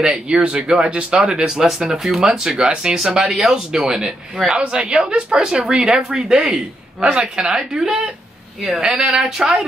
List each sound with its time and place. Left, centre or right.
0.0 s speech: centre
8.9 s a woman's voice: centre
9.2 s speech: centre